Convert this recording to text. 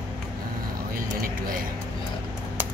Nah, oil unit 2 ya. 2.